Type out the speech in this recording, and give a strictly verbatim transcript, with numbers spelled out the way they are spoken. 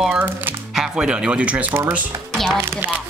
Are halfway done. You wanna do Transformers? Yeah, let's do that.